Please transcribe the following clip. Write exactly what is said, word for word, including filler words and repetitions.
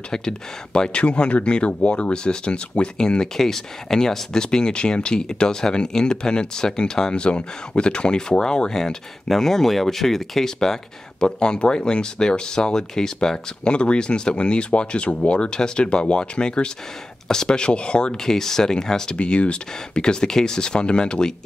Protected by two hundred meter water resistance within the case. And yes, this being a G M T, it does have an independent second time zone with a twenty-four hour hand. Now normally I would show you the case back, but on Breitlings they are solid case backs. One of the reasons that when these watches are water tested by watchmakers, a special hard case setting has to be used because the case is fundamentally